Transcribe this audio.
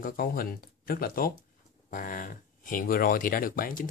Có cấu hình rất là tốt và hiện vừa rồi thì đã được bán chính.